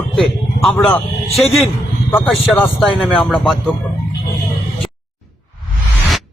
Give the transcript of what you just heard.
করতে আমরা সেদিন প্রকাশ্য রাস্তায় নেমে আমরা বাধ্য করব।